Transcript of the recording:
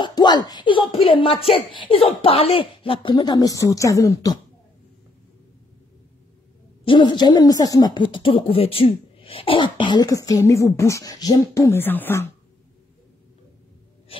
La toile, ils ont pris les machettes, ils ont parlé. La première dame est sortie avec le top. J'ai même mis ça sur ma photo de couverture. Elle a parlé que fermez vos bouches, j'aime tous mes enfants.